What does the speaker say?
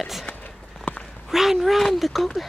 Run, run, the